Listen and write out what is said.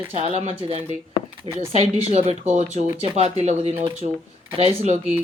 చాలా మంచిదండి. సైడ్ డిష్గా పెట్టుకోవచ్చు, చపాతీలోకి తినవచ్చు, రైస్లోకి.